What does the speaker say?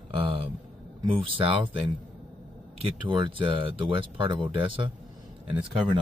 move south and get towards the west part of Odessa, and it's covering a